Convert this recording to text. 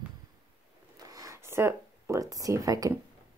So let's see if I can.